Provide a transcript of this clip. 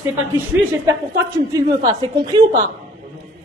Sais pas qui je suis, j'espère pour toi que tu me filmes pas. C'est compris ou pas?